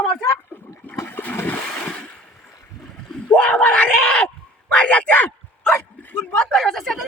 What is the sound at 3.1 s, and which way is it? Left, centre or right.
Speech, centre.